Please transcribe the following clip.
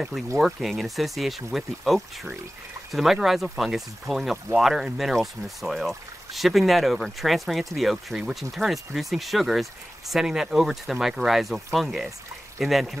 Working in association with the oak tree. So the mycorrhizal fungus is pulling up water and minerals from the soil, shipping that over and transferring it to the oak tree, which in turn is producing sugars, sending that over to the mycorrhizal fungus, and then can